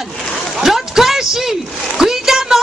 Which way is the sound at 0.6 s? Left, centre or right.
Centre.